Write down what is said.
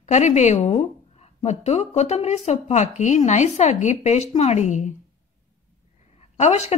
ಕರಿಬೇವು ಮತ್ತು ಕೊತ್ತಂಬರಿ ಸೊಪ್ಪು ಹಾಕಿ ನೈಸಾಗಿ ಪೇಸ್ಟ್ ಮಾಡಿ. ಅವಶ್ಯಕತೆ.